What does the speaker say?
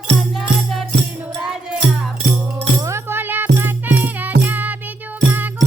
ખંડ ધરતીનું રાજ આપો. બોલ્યા ફતેહ રાજા, બીજું માગું.